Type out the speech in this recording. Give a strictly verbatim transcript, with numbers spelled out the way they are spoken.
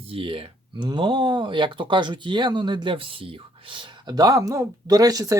Є. Но, як то кажуть, є, ну не для всіх. Да, ну, до речі, цей.